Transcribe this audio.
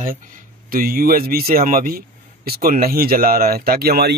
है। तो USB से हम अभी इसको नहीं जला रहे हैं ताकि हमारी।